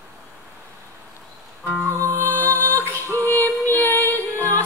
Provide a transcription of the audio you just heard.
Oh, chi miei.